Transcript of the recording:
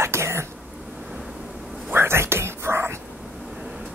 Again, where they came from.